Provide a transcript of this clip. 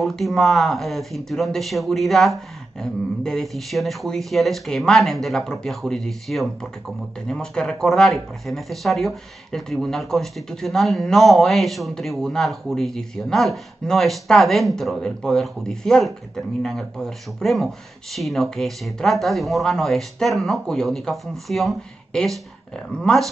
Última cinturón de seguridad de decisiones judiciales que emanen de la propia jurisdicción, porque como tenemos que recordar, y parece necesario, el Tribunal Constitucional no es un tribunal jurisdiccional, no está dentro del Poder Judicial, que termina en el Poder Supremo, sino que se trata de un órgano externo cuya única función es más